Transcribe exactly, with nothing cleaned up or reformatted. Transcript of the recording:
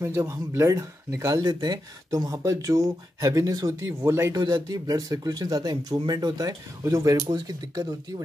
में जब हम ब्लड निकाल देते हैं तो वहाँ पर जो हैवीनेस होती है वो लाइट हो जाती है, ब्लड सर्कुलेशन ज़्यादा इंप्रूवमेंट होता है और जो वेरिकोज की दिक्कत होती है वो।